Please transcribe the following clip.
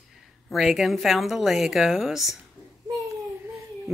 Reagan found the Legos.